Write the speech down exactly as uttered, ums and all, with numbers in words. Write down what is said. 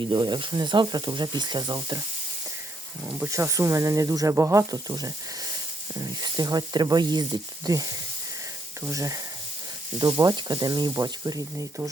Відео. Якщо не завтра, то вже післязавтра. Бо часу у мене не дуже багато, теж. Встигати треба їздити туди. Тоже до батька, де мій батько рідний теж.